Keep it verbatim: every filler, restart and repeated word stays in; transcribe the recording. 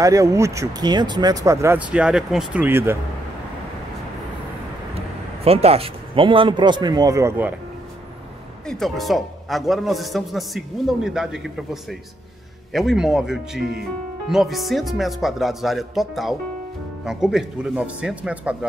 Área útil, quinhentos metros quadrados de área construída. Fantástico. Vamos lá no próximo imóvel agora. Então, pessoal, agora nós estamos na segunda unidade aqui para vocês. É um imóvel de novecentos metros quadrados, área total. É uma cobertura, novecentos metros quadrados.